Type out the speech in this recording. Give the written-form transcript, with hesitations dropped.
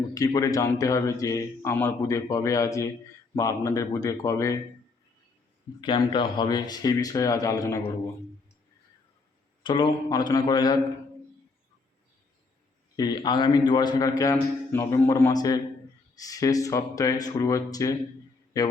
কী করে জানতে হবে যে আমার বুথে কবে আছে বা আপনাদের বুথে কবে ক্যাম্পটা হবে, সেই বিষয়ে আজ আলোচনা করব। চলো আলোচনা করা যাক। এই আগামী দুয়ারে সরকার ক্যাম্প নভেম্বর মাসের শেষ সপ্তাহে শুরু হচ্ছে।